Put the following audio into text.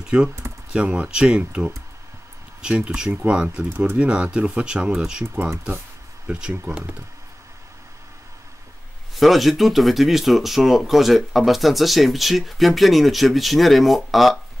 Mettiamo a 100, 150 di coordinate, lo facciamo da 50 per 50. Per oggi è tutto, avete visto, sono cose abbastanza semplici, pian pianino ci avvicineremo a